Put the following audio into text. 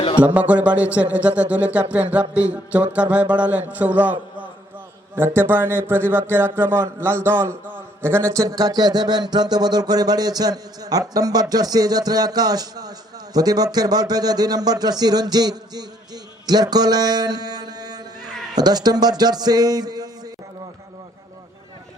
লম্বা করে বাড়িয়েছেন এ যাতে দলের ক্যাপ্টেন রাব্বি চমৎকার ভাবে বাড়ালেন সৌরভ, রাখতে পারেনি প্রতিপক্ষের আক্রমণ। লাল দল দেখে নিচ্ছেন কাকে দেবেন, প্রান্ত বদল করে বাড়িয়েছেন 8 নম্বর জার্সি এ যাত্রায় আকাশ। প্রতিপক্ষের বল পেয়ে যায় 2 নম্বর জার্সি রঞ্জিত, ক্লিয়ার করলেন 10 নম্বর জার্সি।